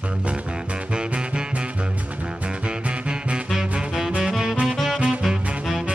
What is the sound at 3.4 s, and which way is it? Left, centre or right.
Music, centre.